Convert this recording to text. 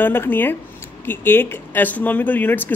ध्यान रखनी है कि एक एस्ट्रोनॉमिकल यूनिट्स।